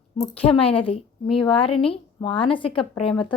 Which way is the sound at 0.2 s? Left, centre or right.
Left.